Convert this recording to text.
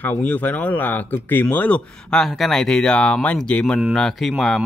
Hầu như phải nói là cực kỳ mới luôn ha. Cái này thì mấy anh chị mình khi mà.